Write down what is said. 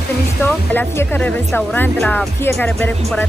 Mișto. La fiecare restaurant, la fiecare bere cumpărată.